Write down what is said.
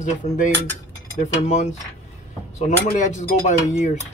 Different days, different months. So normally I just go by the years.